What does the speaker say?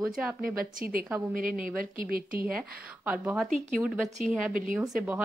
वो जो आपने बच्ची देखा वो मेरे नेबर की बेटी है और बहुत ही क्यूट बच्ची है, बिल्लियों से बहुत।